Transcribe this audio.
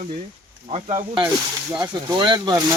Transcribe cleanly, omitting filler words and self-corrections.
असा असं डोळ्यात भरणार.